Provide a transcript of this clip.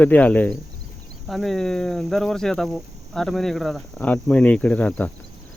कधी आले? आम्ही दरवर्षी येत आहो, 8 महिने इकडे राहता. 8 महिने इकडे राहतात.